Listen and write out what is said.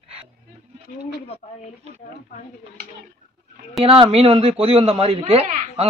ஏன்னா மீன் வந்து கொதி வந்த மாதிரி இருக்கு.